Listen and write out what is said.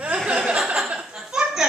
Fuck that.